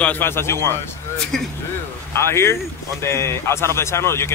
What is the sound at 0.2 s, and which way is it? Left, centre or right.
Speech, left.